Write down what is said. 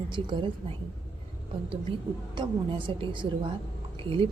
गरज नाही, पण तुम्ही उत्तम होण्यासाठी सुरुवात केली.